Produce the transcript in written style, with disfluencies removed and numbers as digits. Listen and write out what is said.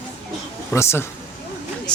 Burası.